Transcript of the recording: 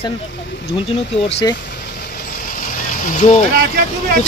झुंझुनू की ओर से जो कुछ।